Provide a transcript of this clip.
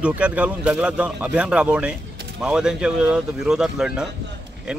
धोक्यात घालून जंगलात जाऊन अभियान राबवणे, माओवाद्यांच्या विरोधात लढणं.